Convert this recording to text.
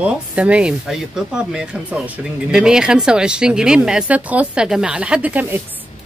خاص. تمام. اي قطعه ب 125 جنيه. ب 125 جنيه، مقاسات خاصة يا جماعة. لحد كام X؟